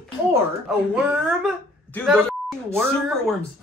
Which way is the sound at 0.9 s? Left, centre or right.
Centre.